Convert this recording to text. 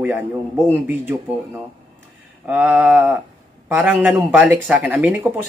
Yan, yung buong video po, no. Parang nanumbalik sa akin. Aminin ko po.